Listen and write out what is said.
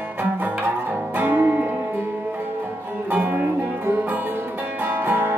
(no speech)